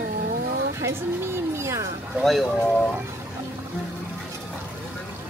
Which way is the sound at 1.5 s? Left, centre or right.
Right.